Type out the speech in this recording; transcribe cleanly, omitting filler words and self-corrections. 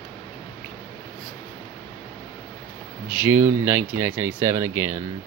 June 19, 1997 again.